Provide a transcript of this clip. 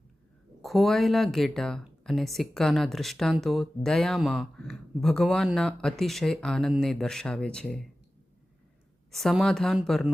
ખોવાયેલા ઘેટાં અને સિક્કાના દૃષ્ટાંતો દયામાં ભગવાનના અતિશય આનંદને દર્શાવે છે. સમાધાન પરનું.